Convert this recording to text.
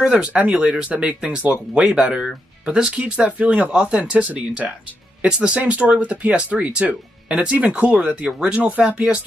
Sure, there's emulators that make things look way better, but this keeps that feeling of authenticity intact. It's the same story with the PS3 too, and it's even cooler that the original Fat PS3